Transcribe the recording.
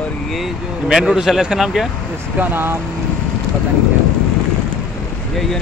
और ये जो मेन रोड चल रहा है, इसका नाम क्या है? इसका नाम पता नहीं क्या है। ये।